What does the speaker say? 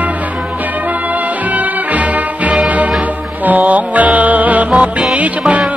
បងវិលមកពីច្បាំង។